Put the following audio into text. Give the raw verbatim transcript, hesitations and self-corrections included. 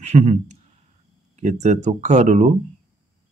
Kita tukar dulu.